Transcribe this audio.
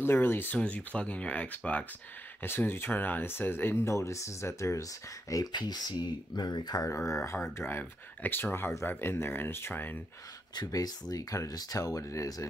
Literally, as soon as you plug in your Xbox, as soon as you turn it on, it says it notices that there's a PC memory card or a hard drive, external hard drive in there, and it's trying to basically kind of just tell what it is.